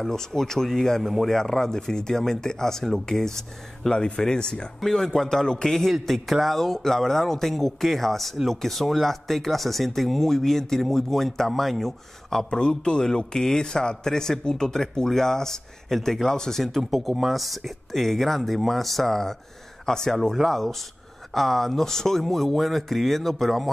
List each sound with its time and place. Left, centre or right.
0.0 s a man's voice: centre
12.4 s a man's voice: centre